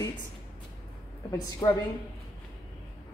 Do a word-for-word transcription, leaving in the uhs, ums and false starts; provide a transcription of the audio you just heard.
I've been scrubbing.